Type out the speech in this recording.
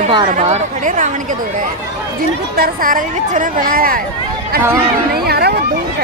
बार बार। खड़े रावण के दौरे हैं, जिनको तरस आ रहा है बच्चों ने बनाया है, और जिनको नहीं आ रहा वो दूर।